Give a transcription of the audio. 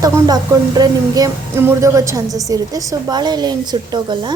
ತಗೊಂಡು ಹಾಕ್ಕೊಂಡ್ರೆ ನಿಮಗೆ ಮುರಿದೋಗೋ ಚಾನ್ಸಸ್ ಇರುತ್ತೆ. ಸೊ ಬಾಳೆ ಎಲೆ ಏನು ಸುಟ್ಟೋಗಲ್ಲ.